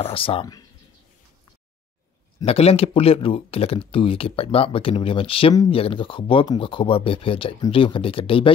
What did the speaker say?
Assam. Na ka liang ki pulit ruh ki la kyntu ïa ki paidbah ba kin ym dei ban shim ïa kane ka khubor kum ka khubor bapher jaitbynriew, ka dei ka dei beit.